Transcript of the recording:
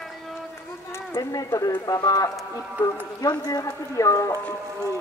1000m馬場1分48秒12。